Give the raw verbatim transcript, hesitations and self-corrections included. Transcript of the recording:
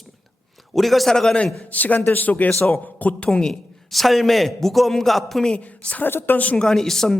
우리가 살아가는 시간들 속에서 고통이, 삶의 무거움과 아픔이 사라졌던 순간이 있었나요?